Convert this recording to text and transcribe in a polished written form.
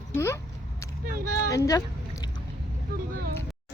Angel.